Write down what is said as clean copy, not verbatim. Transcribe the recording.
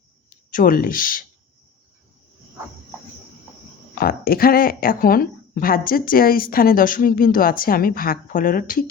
40। এখানে এখন ভাজ্যের যে স্থানে দশমিক বিন্দু আছে আমি ভাগফলেরও ঠিক